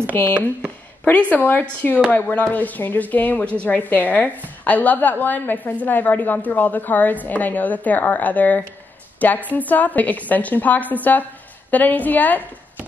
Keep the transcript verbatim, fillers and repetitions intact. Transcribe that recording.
Game. Pretty similar to my We're Not Really Strangers game, which is right there. I love that one. My friends and I have already gone through all the cards, and I know that there are other decks and stuff, like extension packs and stuff that I need to get.